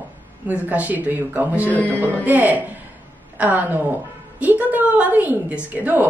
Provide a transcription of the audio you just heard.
難しいというか面白いところで、言い方は悪いんですけど。